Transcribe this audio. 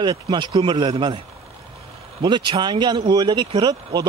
Mana shu ko'mirlarni mana. Buni changi o'ylaga kirib.